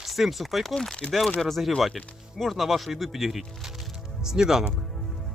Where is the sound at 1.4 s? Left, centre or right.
Centre.